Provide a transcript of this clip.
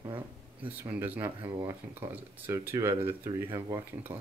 Well, this one does not have a walk-in closet, so 2 out of the 3 have walk-in closets.